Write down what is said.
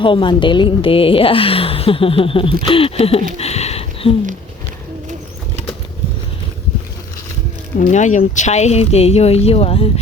Hau mas ntev li ntev. Mus nyob yoo tshaib ces yuag yuag.